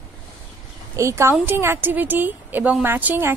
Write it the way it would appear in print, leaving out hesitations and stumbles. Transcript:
এই counting activity এবং matching.